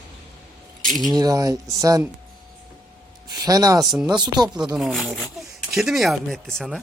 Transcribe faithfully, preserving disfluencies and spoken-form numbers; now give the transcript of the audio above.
Miray, sen fenasın. Nasıl topladın onları? Kedi mi yardım etti sana?